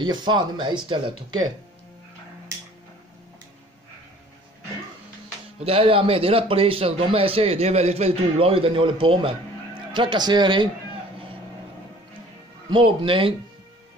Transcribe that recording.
Ge fan i mig istället, okej? Och det här har jag meddelat polisen och de säger det är väldigt, väldigt olagligt det ni håller på med. Trakassering. Mobbning.